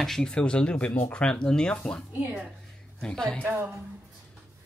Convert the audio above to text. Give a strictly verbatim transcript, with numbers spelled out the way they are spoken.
Actually feels a little bit more cramped than the other one. Yeah. Okay. But um.